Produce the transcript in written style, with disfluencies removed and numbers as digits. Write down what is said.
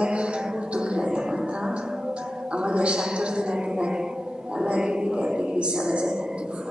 Kultúra folyamata a magyarság történetének a legrégebbig visszavezethető.